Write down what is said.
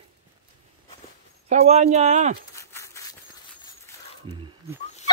Sawahnya.